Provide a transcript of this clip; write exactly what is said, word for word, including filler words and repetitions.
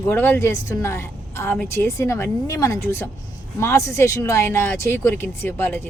గొడవలు చేస్తున్న ఆమె చేసినవన్నీ మనం చూసాం. మా అసోసియేషన్లో ఆయన చేయి కొరికింది శివబాలాజీ.